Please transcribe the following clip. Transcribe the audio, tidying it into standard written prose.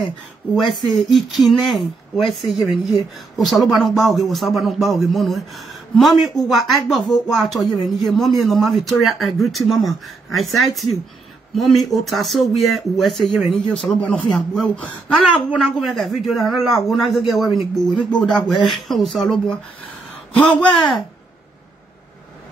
Uwẹ sẹ Ikine, uwẹ sẹ ye mwẹ ne iye. Osanobua ne ọ gba ọghe, Osanobua ne ọ gba ọghe mọ nuẹn. Mommy, uwa Agbọvo, wa tọ ye mwẹ ne iye. Mommy Norma Victoria, I greet you, mama. I sight you. Mommy Otaso wiẹ, uwẹ sẹ ye mwẹ ne iye, Osanobua ne ọ fian gbe o. Na la wo na gu mwẹ gha video na, na la wo na zẹgẹ wẹ vbene igbo wẹ, mi gbo da wẹ, Osanobua. Họn wẹ.